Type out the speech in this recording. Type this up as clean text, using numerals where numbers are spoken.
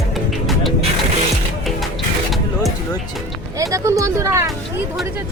লড়ছে লড়ছে। এই দেখুন বন্ধুরা কি ধরেছে।